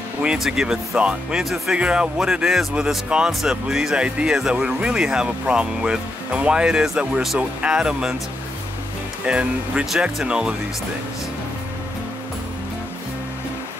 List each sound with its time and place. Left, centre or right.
0.4 s speech: centre
9.2 s speech: centre